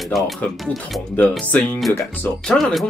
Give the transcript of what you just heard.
到很不同的声音的感受。小小的空。